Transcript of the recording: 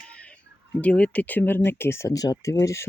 Ділити чимерники саджати. Вирішила.